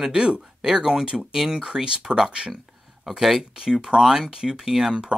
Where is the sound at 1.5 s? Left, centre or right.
Right.